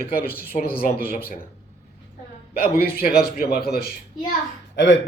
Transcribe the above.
Karıştır, sonra hızlandıracağım seni. Tamam. Ben bugün hiçbir şey karışmayacağım arkadaş. Ya. Evet.